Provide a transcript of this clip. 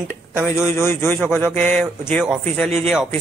તમે જોઈ શકો છો કે જે ઓફિશિયલી જે ઓફિસ.